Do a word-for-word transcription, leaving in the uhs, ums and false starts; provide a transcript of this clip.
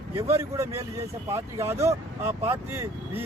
ఎవరు కూడా మేలు చేసే పార్టీ కాదు ఆ పార్టీ. ఈ.